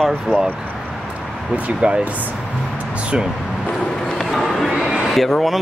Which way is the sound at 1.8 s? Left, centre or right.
Right.